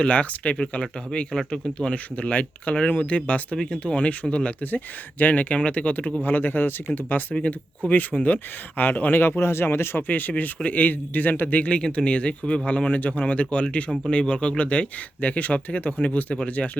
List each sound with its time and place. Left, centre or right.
0.0 s speech: left
6.2 s a man's voice: left
9.4 s speech: left
10.1 s a man's voice: left
11.6 s speech: left